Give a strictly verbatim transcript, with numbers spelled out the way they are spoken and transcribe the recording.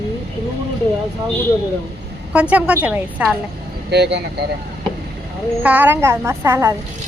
కొంచెం కొంచెం వేయి చాలే. కారం. కారం కాదు, మసాలా అది.